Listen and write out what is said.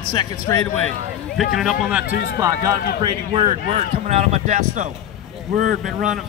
Second straightaway, picking it up on that 2 spot. Got to be Brady Word. Word coming out of Modesto. Word been running.